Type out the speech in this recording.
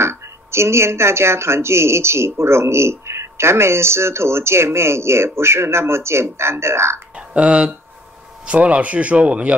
今天大家团聚一起不容易，咱们师徒见面也不是那么简单的啊。佛老师说我们要。